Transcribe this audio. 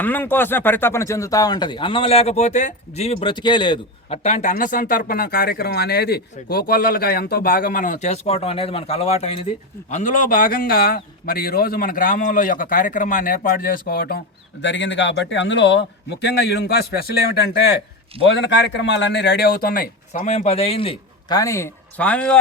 అన్నం కోసమే పరితపన చెందుతూ ఉంటుంది. అన్నం లేకపోతే జీవి బ్రతికే లేదు. అట్లాంటి అన్న సంతర్పణ కార్యక్రమం అనేది కోకొల్లలుగా ఎంతో బాగా మనం చేసుకోవటం అనేది మనకు అలవాటైనది. అందులో భాగంగా మరి ఈరోజు మన గ్రామంలో ఈ యొక్క కార్యక్రమాన్ని ఏర్పాటు చేసుకోవటం జరిగింది. కాబట్టి అందులో ముఖ్యంగా ఇంకా స్పెషల్ ఏమిటంటే భోజన కార్యక్రమాలన్నీ రెడీ అవుతున్నాయి. సమయం 10 అయింది. కానీ స్వామివారి